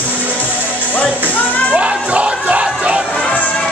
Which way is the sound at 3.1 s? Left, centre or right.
Left.